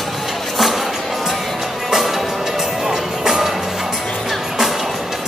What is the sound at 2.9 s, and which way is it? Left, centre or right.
Music, centre.